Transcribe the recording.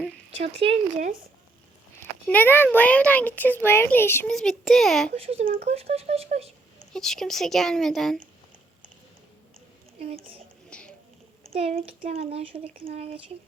Çatıya ineceğiz. Neden? Bu evden gideceğiz. Bu evle işimiz bitti. Koş o zaman, koş koş koş koş. Hiç kimse gelmeden. Evet. Evi kilitlemeden şöyle kenara geçeyim.